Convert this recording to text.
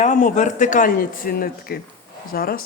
Прямо вертикальні ці нитки. Зараз.